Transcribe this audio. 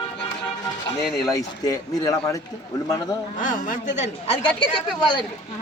నేను ఇలా ఇస్తే మీరు ఎలా పాడిస్తే ఒళ్ళు మనదు. మంచిదండి, అది గట్టిగా చెప్పి ఇవ్వాలండి.